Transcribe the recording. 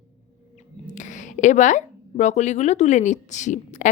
এবার ব্রকলিগুলো তুলে নিচ্ছি।